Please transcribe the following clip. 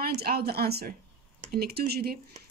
Find out the answer، إنك توجدي